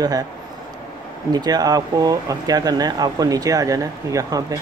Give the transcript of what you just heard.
है नीचे आपको क्या करना है, आपको नीचे आ जाना है यहाँ पे।